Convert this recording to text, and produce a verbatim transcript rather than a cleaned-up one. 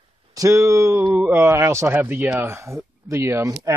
To uh, I also have the uh, the um,